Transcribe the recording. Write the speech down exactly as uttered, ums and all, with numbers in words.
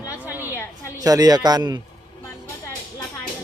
แล้วเฉลี่ยเฉลี่ย เฉลี่ยกัน มันก็จะราคาจะ